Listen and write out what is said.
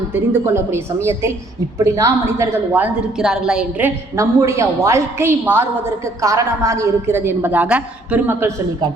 தெரிந்து கொள்ளக்கூடிய சமயத்தில் இப்படிலாம் மனிதர்கள் வாழ்ந்திருக்கிறார்களா என்று நம்முடைய வாழ்க்கை மாறுவதற்கு காரணமாக இருக்கிறது என்பதாக பெருமக்கள் சொல்லி காட்டுகிறார்கள்.